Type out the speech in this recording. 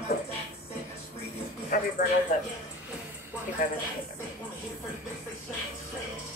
Copy Bernal, but 25 minutes.